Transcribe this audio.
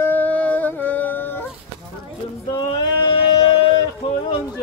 Sırtında ey koyun.